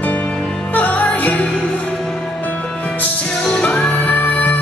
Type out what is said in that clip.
Are you still mine?